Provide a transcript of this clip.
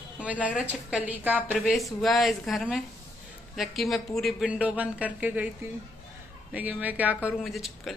मुझे लग रहा है छिपकली का प्रवेश हुआ है इस घर में, जबकि मैं पूरी विंडो बंद करके गई थी, लेकिन मैं क्या करूं, मुझे छिपकली।